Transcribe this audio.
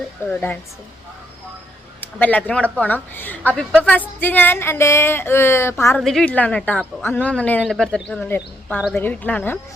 Dance. അപ്പം എല്ലാത്തിനും കൂടെ പോകണം. അപ്പം ഇപ്പം ഫസ്റ്റ് ഞാൻ എന്റെ പാർവതിയുടെ വീട്ടിലാണ് കേട്ടോ. അപ്പോൾ അന്ന് വന്നിട്ടുണ്ടായിരുന്നു, എന്റെ ബർത്ത്ഡേക്ക് വന്നിട്ടുണ്ടായിരുന്നു. പാർവതിയുടെ വീട്ടിലാണ്.